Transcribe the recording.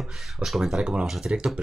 Os comentaré cómo lo vamos a hacer directo, pero